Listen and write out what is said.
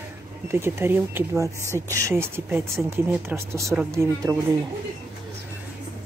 Вот эти тарелки 26,5 сантиметров, 149 рублей.